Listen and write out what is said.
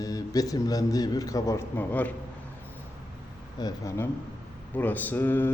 Betimlendiği bir kabartma var. Efendim, burası.